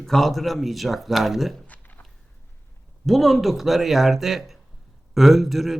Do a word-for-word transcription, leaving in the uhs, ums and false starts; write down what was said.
Kaldıramayacaklarını, bulundukları yerde öldürül.